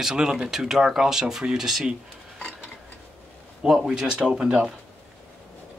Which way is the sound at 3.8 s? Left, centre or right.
Centre.